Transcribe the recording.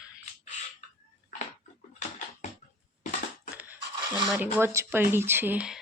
અમારી વોચ પડી છે.